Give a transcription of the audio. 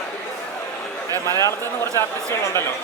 മലയാളത്തിൽ നിന്ന് കുറച്ച് ആർട്ടിസ്റ്റുകളുണ്ടല്ലോ.